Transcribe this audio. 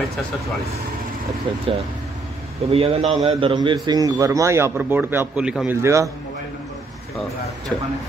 644। अच्छा, तो भैया का नाम है धर्मवीर सिंह वर्मा, यहाँ पर बोर्ड पे आपको लिखा मिल जाएगा। Mobile number. हाँ, अच्छा।